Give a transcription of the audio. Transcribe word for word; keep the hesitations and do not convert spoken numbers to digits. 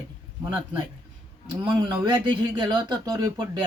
म्हणत नाही. मग नवव्या दिवशी गेलो तर तो रिपोर्ट द्या.